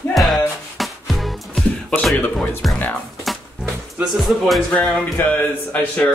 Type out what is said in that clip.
Yeah. We'll show you the boys' room now. This is the boys' room because I share